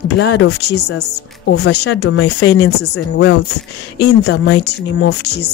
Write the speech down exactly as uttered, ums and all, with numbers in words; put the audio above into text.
Blood of Jesus, overshadow my finances and wealth in the mighty name of Jesus.